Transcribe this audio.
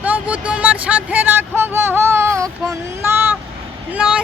তবু তোমার সাথে রাখো গো কন্যা। না।